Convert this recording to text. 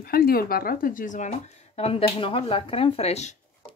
بحال ديال برا وتجي زوينة. غندهنوها ب la crème fraîche.